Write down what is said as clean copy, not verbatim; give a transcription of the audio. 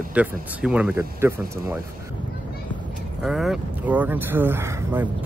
Difference. He want to make a difference in life. All right, walking to my